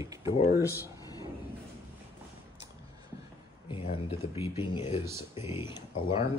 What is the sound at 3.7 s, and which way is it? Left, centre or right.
Speech, centre.